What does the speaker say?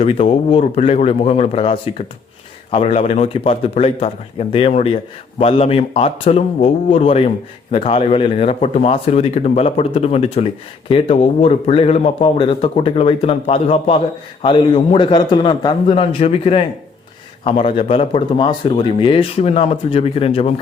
ஜெபித்த ஒவ்வொரு பிள்ளைகளுடைய முகங்களும் பிரகாசிக்கட்டும். அவர்கள் அவரை நோக்கி பார்த்து பிழைத்தார்கள். என் தேவனுடைய வல்லமையும் ஆற்றலும் ஒவ்வொருவரையும் இந்த காலை வேளையில் நிரப்பட்டும், ஆசீர்வதிக்கட்டும், பலப்படுத்தட்டும் என்று சொல்லி கேட்ட ஒவ்வொரு பிள்ளைகளும் அப்பா உம்முடைய இரத்த கோட்டைகளை வைத்து நான் பாதுகாப்பாக, ஹல்லேலூயா, உம்முடைய கரத்தில் நான் தந்து நான் ஜெபிக்கிறேன். அமராஜா பலப்படுத்தும், ஆசீர்வதியும். இயேசுவின் நாமத்தில் ஜெபிக்கிறேன். ஜெபம்.